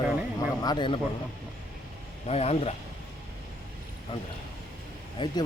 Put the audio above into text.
మాట విన్నపం. నా ఆంధ్ర అయితే.